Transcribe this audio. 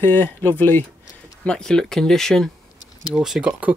Here, lovely, immaculate condition. You've also got